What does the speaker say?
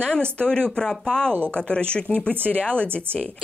Знаем историю про Паулу, которая чуть не потеряла детей.